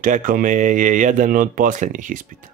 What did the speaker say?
Čekao me je jedan od poslednjih ispita.